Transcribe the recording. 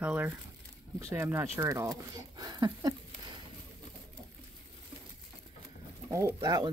Color. Actually, I'm not sure at all. Oh, that one's